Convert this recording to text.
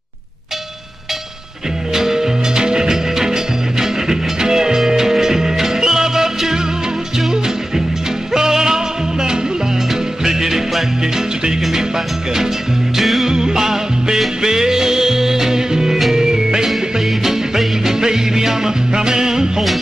Love of choo-choo, rolling on down the line. Clickety clack, it's taking me back to my baby. Baby, baby, baby, baby, I'm a coming home.